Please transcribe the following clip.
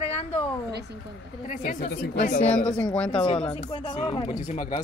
Entregando 350 dólares. 350 dólares. Sí, muchísimas gracias.